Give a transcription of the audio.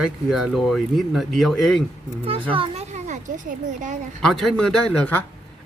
เกลือโรยนิดเดียวเอง ถ้า นะครับ ช้อนไม่ถนัดก็ใช้มือได้นะคะ เอาใช้มือได้เหรอคะ?